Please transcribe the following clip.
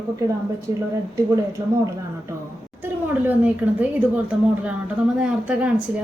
ഒക്കെ ഇടാൻ പറ്റിയുള്ള ഒരു അടിപൊളിയായിട്ടുള്ള മോഡലാണ് കേട്ടോ. അടുത്തൊരു മോഡൽ വന്നേക്കണത് ഇതുപോലത്തെ മോഡലാണ് കേട്ടോ. നമ്മൾ നേരത്തെ കാണിച്ചില്ലേ.